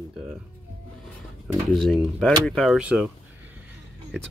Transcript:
I'm using battery power, so it's